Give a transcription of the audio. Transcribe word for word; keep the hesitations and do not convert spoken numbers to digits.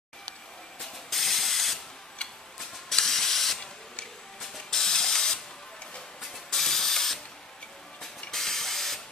(no speech)